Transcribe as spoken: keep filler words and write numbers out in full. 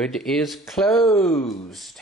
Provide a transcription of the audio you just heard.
Lid is closed.